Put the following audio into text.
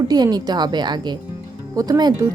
ফুটিয়ে নিতে হবে আগে। প্রথমে দুধ।